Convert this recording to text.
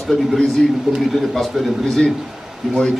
Du Brésil, une communauté de pasteurs du Brésil qui m'ont écrit.